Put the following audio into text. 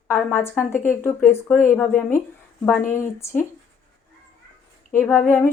আর মাঝখান থেকে একটু প্রেস করে এইভাবে আমি বানিয়ে নিচ্ছি। এইভাবে আমি।